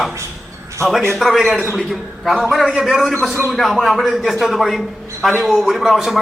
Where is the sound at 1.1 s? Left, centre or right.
Centre.